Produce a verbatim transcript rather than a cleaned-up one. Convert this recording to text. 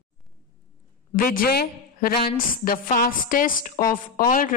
Vijay runs the fastest of all.